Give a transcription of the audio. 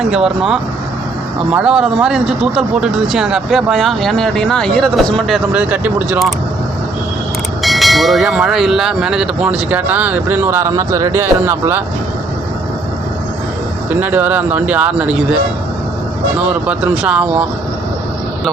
இங்கே வரணும். மழை வர்றது மாதிரி இருந்துச்சு, தூத்தல் போட்டுட்டு இருந்துச்சு. எனக்கு அப்பயே பயம். ஏன்னு கேட்டிங்கன்னா ஈரத்தில் சிமெண்ட் ஏற்ற முடியாது, கட்டி பிடிச்சிரும். ஒரு வழியாக மழை இல்லை. மேனேஜர்கிட்ட ஃபோன் அடிச்சு கேட்டேன், எப்படின்னு ஒரு அரை மணி நேரத்தில் ரெடி ஆயிருந்தாப்புல. பின்னாடி வர அந்த வண்டி ஹார்ன் அடிக்குது. இன்னும் ஒரு 10 நிமிஷம் ஆகும்.